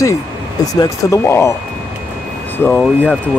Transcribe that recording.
See, it's next to the wall. So you have to